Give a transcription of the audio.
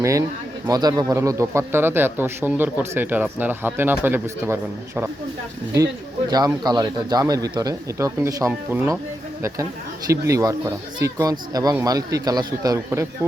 Main মজার ব্যাপার হলো দোপাট্টারাতে এত সুন্দর করছে, এটার আপনারা হাতে না পাইলে বুঝতে পারবেন না। সরা ডিপ জাম কালার, এটা জামের ভিতরে, এটাও কিন্তু সম্পূর্ণ দেখেন শিবলি ওয়ার্ক করা, সিকোয়েন্স এবং মাল্টি কালার সুতার উপরে।